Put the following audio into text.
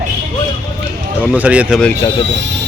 অন্য সাইডে যেতে হবে চা খেতে।